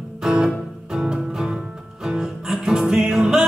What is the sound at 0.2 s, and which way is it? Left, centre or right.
Music, centre.